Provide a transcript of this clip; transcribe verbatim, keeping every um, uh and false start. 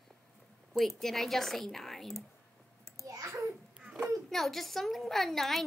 Wait, did I just say nine? Yeah. No, just something about nine.